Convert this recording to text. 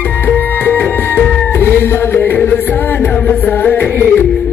हिमाल।